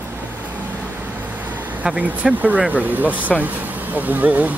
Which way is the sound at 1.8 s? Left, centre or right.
Right.